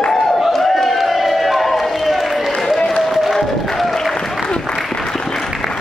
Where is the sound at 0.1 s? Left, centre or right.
Centre.